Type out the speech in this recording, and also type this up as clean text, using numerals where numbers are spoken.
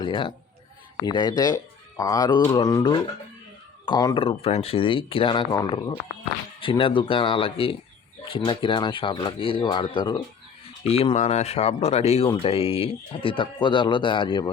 ఇదైతే 6-2 counter friends. ఇది కిరాణా counter. చిన్న దుకాణాలకి, చిన్న కిరాణా షాపులకి ఇది వాడతారు. ఈ మన షాప్లో రెడీగా ఉంటాయి. అతి తక్కువ ధరలో తయారు చేయబడతాయి.